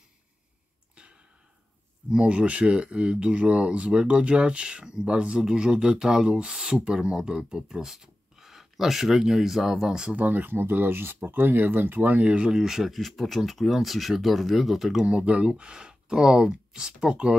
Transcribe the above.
Może się dużo złego dziać, bardzo dużo detalu, super model po prostu. Dla średnio i zaawansowanych modelarzy spokojnie, ewentualnie jeżeli już jakiś początkujący się dorwie do tego modelu, to spokojnie.